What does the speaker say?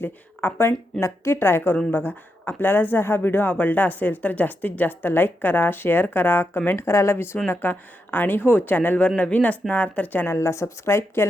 आपण नक्की ट्राय करून बघा. आपल्याला जर हा व्हिडिओ आवडला असेल तर जास्तीत जास्त लाईक करा, शेअर करा, कमेंट करायला विसरू नका. आणि हो, चॅनलवर नवीन असणार तर चॅनलला सबस्क्राईब केलं.